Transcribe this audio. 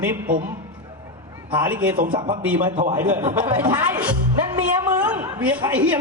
นี่ผม หาลิเกสมศักดิ์ภักดีมาถวายด้วย ไม่ใช่ นั่นเมียมึง เมียใครเฮีย